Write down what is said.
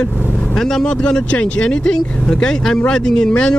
And I'm not gonna change anything, okay? I'm riding in manual.